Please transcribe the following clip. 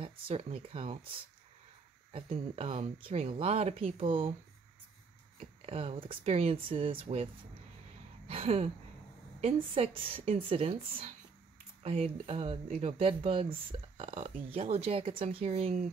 That certainly counts. I've been hearing a lot of people with experiences with insect incidents. I had, bed bugs, yellow jackets I'm hearing.